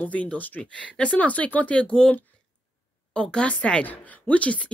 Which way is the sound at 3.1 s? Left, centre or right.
Centre.